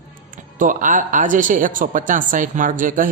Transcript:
તો આ જે છે 150-60 માર્ક જે કહે.